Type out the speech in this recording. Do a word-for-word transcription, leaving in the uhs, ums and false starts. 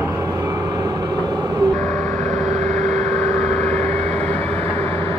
(no speech)